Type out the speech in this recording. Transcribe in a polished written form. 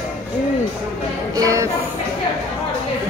If.